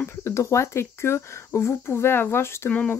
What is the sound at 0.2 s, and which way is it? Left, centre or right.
Speech, left.